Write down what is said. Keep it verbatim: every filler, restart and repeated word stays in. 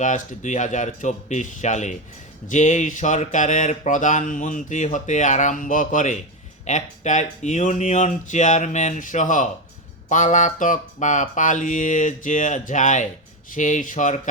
August দুই হাজার চব্বিশ সালে। যেই সরকারের প্রধানমন্ত্রী হতে আরম্ভ করে একটা ইউনিয়ন চেয়ারম্যান সহ পালাতক বা পালিয়ে যে যায়, সেই সরকার।